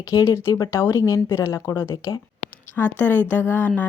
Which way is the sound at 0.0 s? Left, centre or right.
Left.